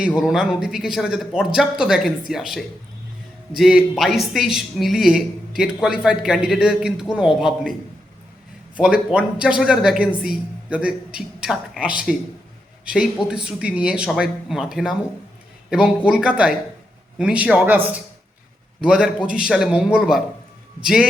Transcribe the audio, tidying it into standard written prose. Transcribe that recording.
হলো না, নোটিফিকেশানে যাতে পর্যাপ্ত ভ্যাকেন্সি আসে, যে 22-23 মিলিয়ে টেট কোয়ালিফাইড ক্যান্ডিডেটের কিন্তু কোনো অভাব নেই, ফলে 50,000 ভ্যাকেন্সি যাতে ঠিকঠাক আসে সেই প্রতিশ্রুতি নিয়ে সবাই মাঠে নামো। এবং কলকাতায় 19শে অগাস্ট 2025 সালে মঙ্গলবার যে